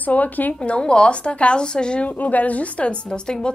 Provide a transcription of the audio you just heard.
Que não gosta, caso seja de lugares distantes. Então você tem que botar